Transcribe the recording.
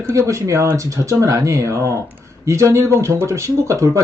크게 보시면 지금 저점은 아니에요. 이전 일봉 전고점 신고가 돌파.